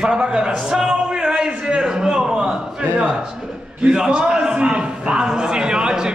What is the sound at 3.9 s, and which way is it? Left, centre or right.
A man's voice, right.